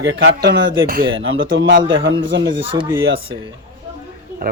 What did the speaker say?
আগে কাঠটা না দেখবেন, আমরা তো মাল দেখানোর জন্য যে ছবি আছে। আরে।